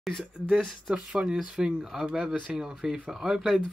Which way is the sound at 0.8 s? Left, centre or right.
Centre.